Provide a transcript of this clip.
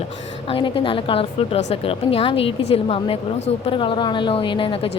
അങ്ങനെയൊക്കെ നല്ല കളർഫുൾ ഡ്രസ്സൊക്കെ. അപ്പം ഞാൻ വീട്ടിൽ ചെല്ലുമ്പോൾ അമ്മയൊക്കെ പറയും സൂപ്പർ കളറാണല്ലോ വീണ എന്നൊക്കെ.